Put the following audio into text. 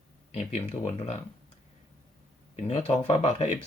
มีพิมพ์ตัวบนตัวล่าง เป็นเนื้อทองฟ้าบาทครับ